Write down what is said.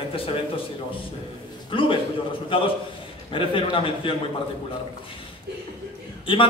Eventos y los clubes cuyos resultados merecen una mención muy particular. Y